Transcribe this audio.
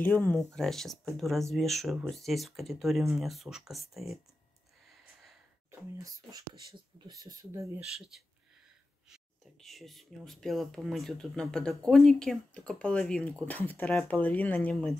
Белье мокрое. Сейчас пойду развешу его здесь в коридоре. У меня сушка стоит. У меня сушка. Сейчас буду все сюда вешать. Так, еще сегодня успела помыть вот тут на подоконнике. Только половинку. Там вторая половина не мыта.